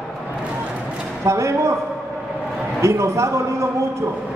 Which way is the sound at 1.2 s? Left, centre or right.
Right.